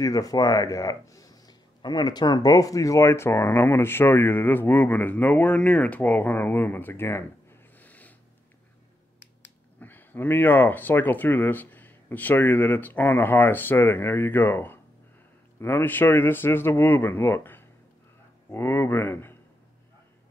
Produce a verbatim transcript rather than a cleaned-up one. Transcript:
The flag at. I'm going to turn both these lights on and I'm going to show you that this Wuben is nowhere near twelve hundred lumens again. Let me uh, cycle through this and show you that it's on the highest setting. There you go. Let me show you this is the Wuben. Look. Wuben.